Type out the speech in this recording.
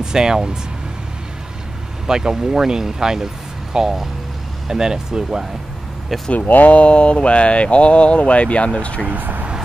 Sounds like a warning kind of call, and then it flew away. It flew all the way beyond those trees.